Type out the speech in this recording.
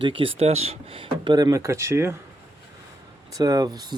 Якісь теж перемикачі. Це.